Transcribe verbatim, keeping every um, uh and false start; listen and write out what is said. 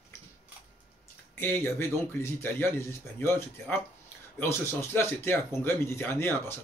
Et il y avait donc les Italiens, les Espagnols, et cetera. Et en ce sens-là, c'était un congrès méditerranéen, par